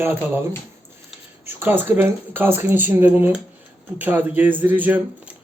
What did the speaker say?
Kağıt alalım. Şu kaskı ben kaskın içinde bu kağıdı gezdireceğim.